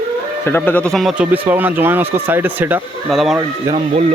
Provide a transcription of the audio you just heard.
Set আপটা যত সম্ভব 24 পরগনার জমাই নস্কর সাইডের সেট আপ, দাদা আমার যেরকম বললো।